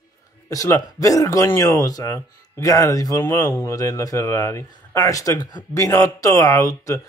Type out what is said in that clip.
E sulla vergognosa gara di Formula 1 della Ferrari. Hashtag Binotto out.